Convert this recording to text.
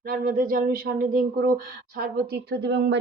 নর্মদে জলমি সন্নিধিং Kuru সর্বতীর্থ দেবং।